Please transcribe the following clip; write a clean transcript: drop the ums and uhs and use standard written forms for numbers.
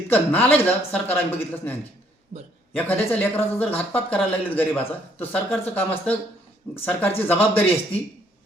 इतकं नालायक सरकार आम्ही बघितलंच नाही आणखी. एखाद्याच्या लेकराचा जर घातपात करायला लागले गरीबाचा, तर सरकारचं काम असतं, सरकारची जबाबदारी असती.